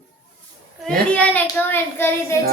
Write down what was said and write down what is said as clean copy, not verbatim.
વિડીયોને કમેન્ટ કરી દેજો.